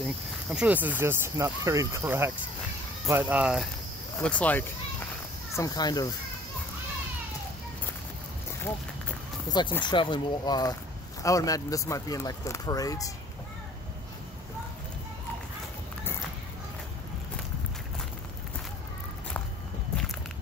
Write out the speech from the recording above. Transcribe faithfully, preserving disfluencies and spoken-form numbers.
I'm sure this is just not period correct, but uh, looks like some kind of, well, looks like some traveling, uh, I would imagine this might be in like their parades.